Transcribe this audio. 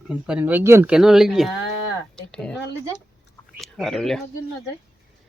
Tiffin ભરીને વહી ગયો ને કે ન લઈ ગયો? હા, ટિફિન ન લઈ જાય. સારું લે. વગર ન જાય.